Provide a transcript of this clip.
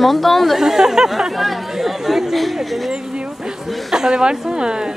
M'entendent. Attendez voir le son.